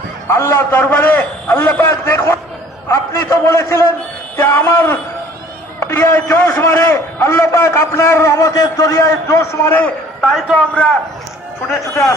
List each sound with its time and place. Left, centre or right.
0.3 s a man's voice: left
1.8 s a sound: left
2.9 s a man's voice: left
5.8 s a sound: left
6.2 s a man's voice: left
9.6 s a man's voice: left
10.5 s a man's voice: centre